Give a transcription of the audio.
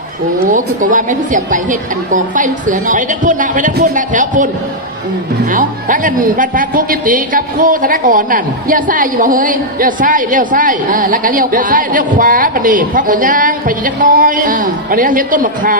โอ้ กูก็ว่าแม่นผู้เสียไปเฮ็ดอันกองไฟลูกเสือเนาะ ไปทางพุ้นละ ไปทางพุ้นละ แถวพุ้น เอา ทางกันบ้านพักครูกิติกับครูธนกรนั่น เลี้ยวซ้ายอยู่บ่เฮ้ย เลี้ยวซ้าย เลี้ยวซ้าย เออ แล้วก็เลี้ยวขวา เลี้ยวซ้าย เลี้ยวขวา บัดนี้ พักหัวย่างไปอีกจักหน่อย บัดนี้เห็นต้นมะขา